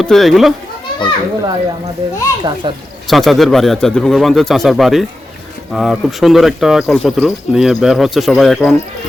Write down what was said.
তো এগুলো আমাদের চাচাদের বাড়ি। আচ্ছা, দীপঙ্কর বান্ধের চাচার বাড়ি। খুব সুন্দর একটা কল্পতরু নিয়ে বের হচ্ছে সবাই এখন।